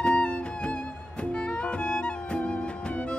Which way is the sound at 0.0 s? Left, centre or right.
Left.